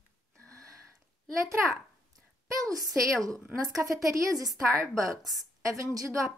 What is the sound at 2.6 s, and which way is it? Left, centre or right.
A woman's voice, right.